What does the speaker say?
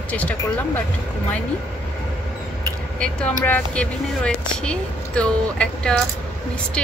চেষ্টা করলাম, বাট ঘুমায়নি। এই তো আমরা কেবিনে রয়েছি। তো একটা মিস্টেক।